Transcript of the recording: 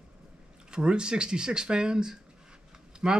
For Route 66 fans, my